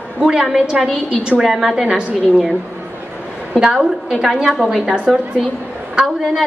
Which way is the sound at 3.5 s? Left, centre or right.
Centre.